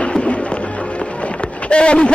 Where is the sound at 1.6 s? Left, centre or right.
Left.